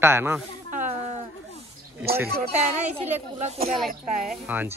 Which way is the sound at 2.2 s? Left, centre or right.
Right.